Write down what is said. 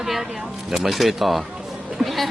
เดี๋ยว เดี๋ยวมาช่วยต่อ